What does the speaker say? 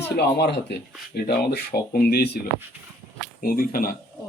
ছিল আমার হাতে, এটা আমাদের স্বপন দিয়েছিল মুদিখানা।